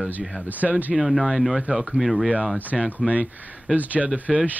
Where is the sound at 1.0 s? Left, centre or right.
Centre.